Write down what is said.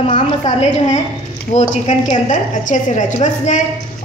तमाम मसाले जो हैं वो चिकन के अंदर अच्छे से रच बस जाए।